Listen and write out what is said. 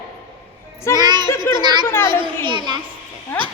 सगळं तिकडं हुडकून आलो की. गेला असतं. हा?